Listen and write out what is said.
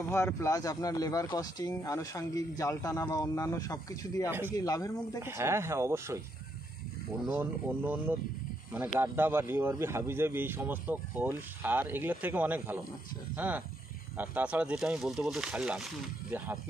Over plus আপনার labour costing, আনুষঙ্গিক জাল টানা বা অন্যান্য সব কিছু দিয়ে আপনি কি লাভের মুখ দেখেছেন? হ্যাঁ হ্যাঁ, অবশ্যই। অন্য অন্য অন্য মানে গাড্ডা বা ডিওআরবি হাবিজাবি এই সমস্ত খোল সার এগুলোর থেকে অনেক ভালো। হ্যাঁ, আর তাছাড়া যেটা আমি বলতে বলতে ছাড়লাম যে হাফ।